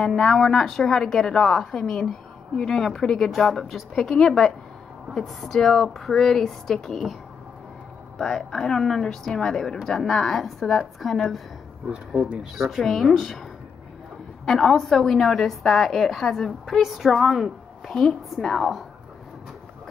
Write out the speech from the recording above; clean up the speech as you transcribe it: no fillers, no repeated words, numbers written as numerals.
And now we're not sure how to get it off. I mean, you're doing a pretty good job of just picking it, but it's still pretty sticky. But I don't understand why they would have done that. So that's kind of Just hold the instructions strange. On. And also we noticed that it has a pretty strong paint smell.